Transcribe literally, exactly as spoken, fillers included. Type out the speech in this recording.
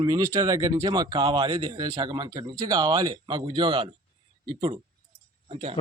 Minister దగ్గర నుంచే మాకు కావాలి, దేవాదాయ శాఖ మంత్రి నుంచి కావాలి మాకు ఉద్యోగాలు ఇప్పుడు, అంతే.